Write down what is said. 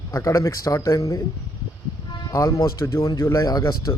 Academic start అయింది. Almost June, July, August.